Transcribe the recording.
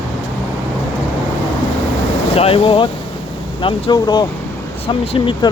자, 이곳 남쪽으로 30m.